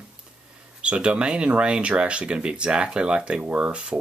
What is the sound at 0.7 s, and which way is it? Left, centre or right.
Speech, right.